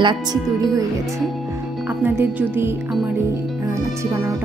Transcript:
লাচ্ছি তৈরি হয়ে গেছে। আপনাদের যদি আমার এই লাচ্ছি বানানোটা